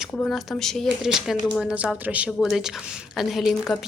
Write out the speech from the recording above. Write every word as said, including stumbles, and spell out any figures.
Бо в нас там ще є трішки, я думаю, на завтра ще буде. Ангелінка.